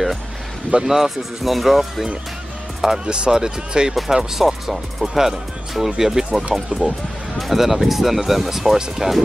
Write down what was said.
But now, since it's non-drafting, I've decided to tape a pair of socks on for padding, so it'll be a bit more comfortable. And then I've extended them as far as I can.